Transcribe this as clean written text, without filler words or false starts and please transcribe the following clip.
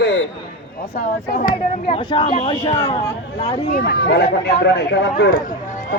বল এখন নিয়ন্ত্রণে সমানপুর।